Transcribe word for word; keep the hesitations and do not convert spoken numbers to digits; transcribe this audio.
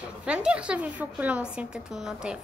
הבנתי עכשיו איפה כולם עושים את התמונות היפות.